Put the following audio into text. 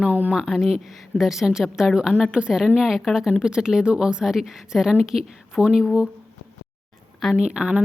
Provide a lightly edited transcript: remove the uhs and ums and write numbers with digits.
అని దర్శన్ చెప్తాడు. అన్నట్లు శరణ్య ఎక్కడా కనిపించట్లేదు, ఒకసారి శరణ్యకి ఫోన్ ఇవ్వు అని ఆనంద్.